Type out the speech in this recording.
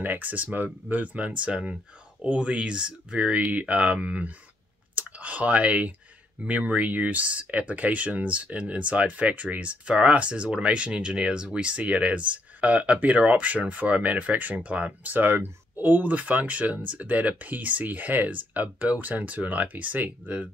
And axis movements and all these very high memory use applications inside factories. For us as automation engineers, we see it as a better option for a manufacturing plant. So all the functions that a PC has are built into an IPC.